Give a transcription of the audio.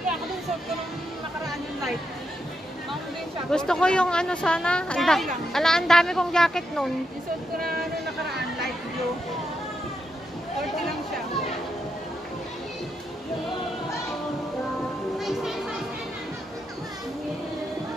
Ako din suot ko nung nakaraan yung light. Ma'am din siya. Gusto ko yung ano sana. Ala, ang dami kong jacket nun. Yung suot ko na nung nakaraan, light blue. 40 lang siya.